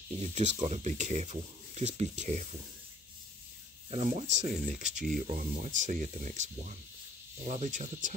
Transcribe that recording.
You've just got to be careful. Just be careful. And I might see you next year, or I might see you at the next one. I love each other.